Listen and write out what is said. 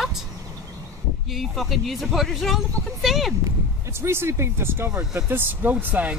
You fucking news reporters are all the fucking same. It's recently been discovered that this road sign